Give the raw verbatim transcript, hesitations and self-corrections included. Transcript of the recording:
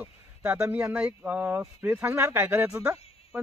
तर आता मी यांना एक स्प्रे सांगणार काय करायचं तर. पण.